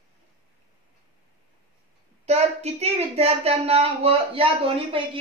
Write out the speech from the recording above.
तर किती विद्यार्थ्यांना व या दोन्हीपैकी?